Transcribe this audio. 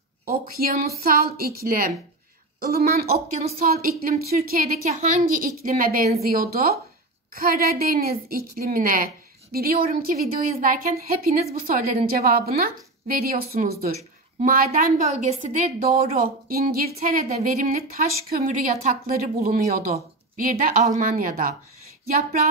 Okyanusal iklim. Ilıman okyanusal iklim Türkiye'deki hangi iklime benziyordu? Karadeniz iklimine. Biliyorum ki videoyu izlerken hepiniz bu soruların cevabını veriyorsunuzdur. Maden bölgesidir. Doğru. İngiltere'de verimli taş kömürü yatakları bulunuyordu. Bir de Almanya'da. Yaprağı